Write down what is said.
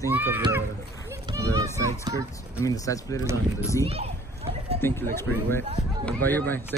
Think of the side skirts, I mean the side splitters on the Z. I think it looks pretty wet. What about you, Brian?